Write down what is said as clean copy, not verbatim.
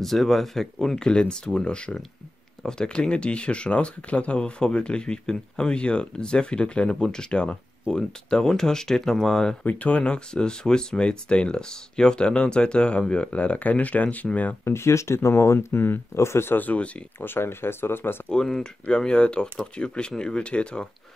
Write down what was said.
Silbereffekt und glänzt wunderschön. Auf der Klinge, die ich hier schon ausgeklappt habe, vorbildlich wie ich bin, haben wir hier sehr viele kleine bunte Sterne. Und darunter steht nochmal Victorinox Swiss Made Stainless. Hier auf der anderen Seite haben wir leider keine Sternchen mehr. Und hier steht nochmal unten Officer Susi. Wahrscheinlich heißt so das Messer. Und wir haben hier halt auch noch die üblichen Übeltäter.